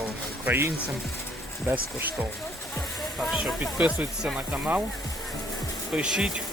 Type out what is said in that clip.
Українцям безкоштовно. Так що підписуйтеся на канал, пишіть.